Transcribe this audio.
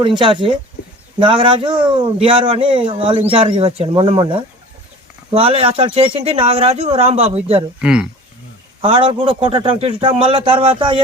Incharge Nagaraju DRO అని వాళ్ళు incharge వచ్చాడు మొన్న మొన్న. వాళ్ళు అసలు చేసింది నాగరాజు, రాంబాబు ఇద్దరు. ఆడవాళ్ళు కూడా కొట్టడం తిట్టడం. మళ్ళీ తర్వాత.